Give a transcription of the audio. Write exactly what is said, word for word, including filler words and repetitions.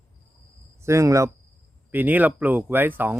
ซึ่งเรา ปีนี้เราปลูกไว้สอง